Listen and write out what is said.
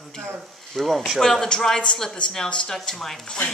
Oh dear. We won't show that. Well, the dried slip is now stuck to my plate.